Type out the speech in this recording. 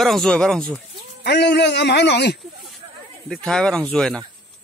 Barang zuai, barang zuai. An lưng lưng am hao nong. Dik thai barang zuai na.